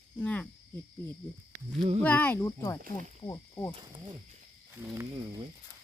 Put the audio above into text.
น่ะ ปีดปีดอยู่ ว้าย หลุดจ่อย ปูดปูดปูด โอ้ย มือมือเว้ย